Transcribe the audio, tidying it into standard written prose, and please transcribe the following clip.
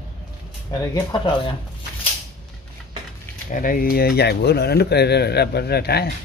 Cái đây ghép hết rồi nha. Cái đây vài bữa nữa nó nứt ra trái.